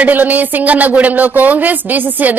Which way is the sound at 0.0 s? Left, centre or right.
Right.